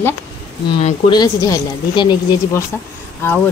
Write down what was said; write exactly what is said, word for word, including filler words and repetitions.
କୋଡ଼ିଏଟା ସିଝା ହେଲା, ଦୁଇଟା ନେଇକି ଯାଇଛି ବର୍ଷା। ଆଉ।